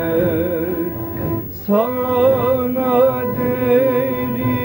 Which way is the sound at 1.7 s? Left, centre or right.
Centre.